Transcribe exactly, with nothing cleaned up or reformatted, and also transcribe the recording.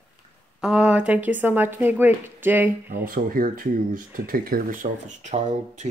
Oh, thank you so much. Miigwech, Jay. Also here too is to take care of yourself as child, teen.